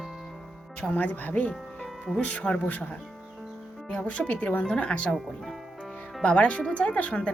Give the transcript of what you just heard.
সমাজ ভাবে পুরুষ সর্বসহা। আমি অবশ্য পিতৃবন্দনা আশাও করি না। বাবারা শুধু চায় তার সন্তান।